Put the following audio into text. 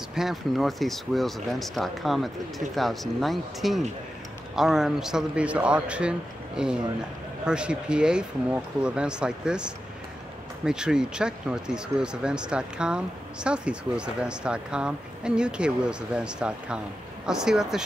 Is Pam from NortheastWheelsEvents.com at the 2019 RM Sotheby's auction in Hershey, PA. For more cool events like this, make sure you check NortheastWheelsEvents.com, SoutheastWheelsEvents.com, and UKWheelsEvents.com. I'll see you at the show.